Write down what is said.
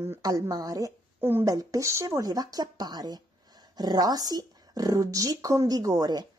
Al mare un bel pesce voleva acchiappare. Rosy ruggì con vigore.